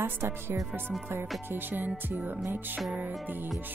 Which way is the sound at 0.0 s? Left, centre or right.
Right.